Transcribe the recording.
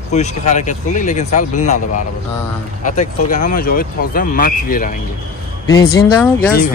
Qo'yishga harakat qildik, lekin sal bilinadi baribir. А так qolgan hamma joyi toza, матовый rangi. Benzindami, gazmi?